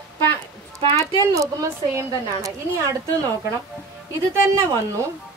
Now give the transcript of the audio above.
Pattern നോക്കുമ്പോൾ same തന്നെയാണ്. ഇനി അടുത്ത് നോക്കണം, ഇത് തന്നെ വന്നു.